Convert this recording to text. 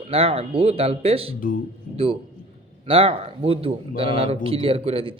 না বু দাল পেশ দু। দু, না বুদু। দাঁড়ান, আরো ক্লিয়ার করে দিতে।